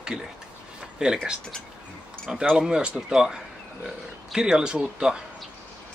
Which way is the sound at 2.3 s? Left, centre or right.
Centre.